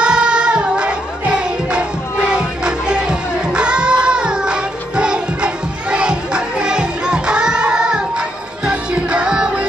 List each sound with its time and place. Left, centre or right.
0.0 s music: centre